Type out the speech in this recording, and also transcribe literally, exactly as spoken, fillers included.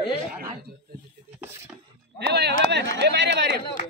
A by, A by, ए बाहेर, बाहेर.